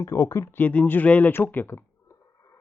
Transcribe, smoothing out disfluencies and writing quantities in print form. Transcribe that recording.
Okült 7. R ile çok yakın.